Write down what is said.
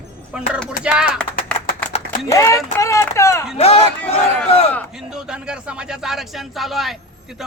पंढरपूरच्या हिंदू धनगर समाजाचं आरक्षण चालू आहे तिथं.